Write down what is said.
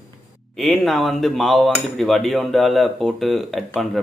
ஏன் நான் வந்து மாவை வந்து இப்படி வடியொண்டால் போட்டு ஆட் பண்ணுறேன்?